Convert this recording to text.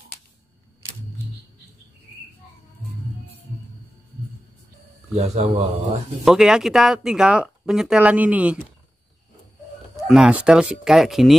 Biasa wae. Oke ya, kita tinggal penyetelan ini. Nah, setel kayak gini.